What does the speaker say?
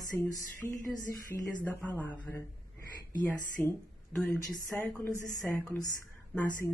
Nascem os filhos e filhas da palavra, e assim, durante séculos e séculos, nascem.